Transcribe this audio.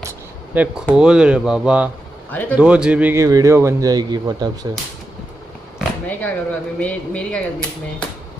अरे खोल रे बाबा। अरे तो 2 GB की वीडियो बन जाएगी फटाफट से। मैं क्या करूँ अभी, मेरी क्या गलती इसमें?